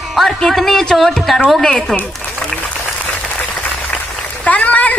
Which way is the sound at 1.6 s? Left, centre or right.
Centre.